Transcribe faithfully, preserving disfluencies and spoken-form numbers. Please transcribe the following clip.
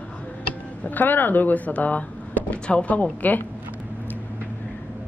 카메라로 놀고 있어. 나 작업하고 올게.